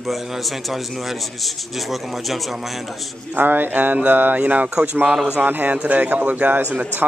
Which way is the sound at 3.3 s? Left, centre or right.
Right.